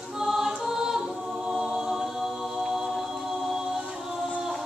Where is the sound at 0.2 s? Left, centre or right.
Centre.